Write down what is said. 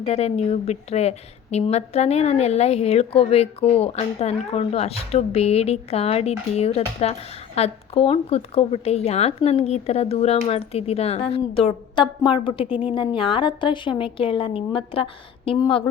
ಇದ್ದಾರೆ ನೀವು ಬಿಟ್ಟರೆ, ನಿಮ್ಮ ಹತ್ರನೇ ನಾನೆಲ್ಲ ಹೇಳ್ಕೋಬೇಕು ಅಂತ ಅಂದ್ಕೊಂಡು ಅಷ್ಟು ಬೇಡಿ ಕಾಡಿ ದೇವ್ರ ಹತ್ರ ಹತ್ಕೊಂಡು ಕೂತ್ಕೊಬಿಟ್ಟೆ. ಯಾಕೆ ನನಗೆ ಈ ಥರ ದೂರ ಮಾಡ್ತಿದ್ದೀರಾ? ನಾನು ದೊಡ್ಡ ತಪ್ಪು ಮಾಡಿಬಿಟ್ಟಿದ್ದೀನಿ. ನಾನು ಯಾರ ಹತ್ರ ಕ್ಷಮೆ ಕೇಳಲ್ಲ, ನಿಮ್ಮ ಹತ್ರ, ನಿಮ್ಮ ಮಗಳು.